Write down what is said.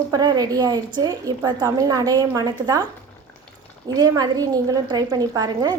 சூப்பராக ரெடி ஆயிடுச்சு. இப்போ தமிழ்நாடே மணக்குதா? இதே மாதிரி நீங்களும் ட்ரை பண்ணி பாருங்கள்.